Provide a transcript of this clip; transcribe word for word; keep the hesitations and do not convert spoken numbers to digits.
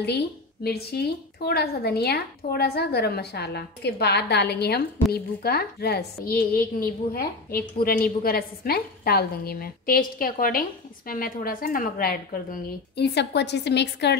हल्दी, मिर्ची, थोड़ा सा धनिया, थोड़ा सा गरम मसाला। इसके बाद डालेंगे हम नींबू का रस। ये एक नींबू है, एक पूरा नींबू का रस इसमें डाल दूंगी मैं। टेस्ट के अकॉर्डिंग इसमें मैं थोड़ा सा नमक ऐड कर दूंगी। इन सबको अच्छे से मिक्स कर।